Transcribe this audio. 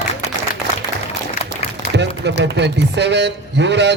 Trunk number 27, Yuvraj.